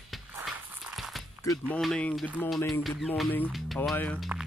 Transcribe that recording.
Good morning, good morning, good morning. How are you?